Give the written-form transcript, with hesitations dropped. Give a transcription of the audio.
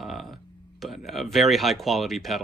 But a very high quality pedal.